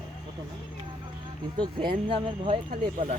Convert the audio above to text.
কিন্তু গ্যাঞ্জামের ভয়ে খালি এপার।